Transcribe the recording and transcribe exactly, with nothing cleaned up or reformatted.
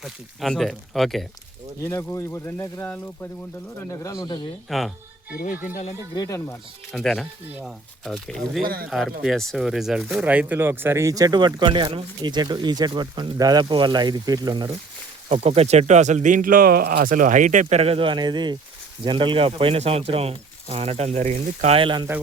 పత్తి. అంతే, ఓకే. ఈయనకు ఇప్పుడు రెండు ఎకరాలు పది గుంటలు, రెండు ఎకరాలు ఉంటుంది. ఆ, ఇరవై క్వింటాలు అంటే గ్రేట్ అనమాట. అంతేనా? ఓకే, ఇది ఆర్పిఎస్ రిజల్ట్. రైతులు ఒకసారి ఈ చెట్టు పట్టుకోండి హనుమ, ఈ చెట్టు ఈ చెట్టు పట్టుకోండి. దాదాపు వాళ్ళు ఐదు ఫీట్లు ఉన్నారు. ఒక్కొక్క చెట్టు అసలు దీంట్లో అసలు హైటే పెరగదు అనేది జనరల్గా పోయిన సంవత్సరం అనటం జరిగింది. కాయలంతా.